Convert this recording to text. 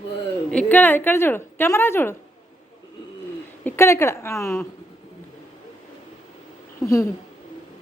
ఇక్కడ ఇక్కడ చూడు, కెమెరా చూడు, ఇక్కడ ఇక్కడ.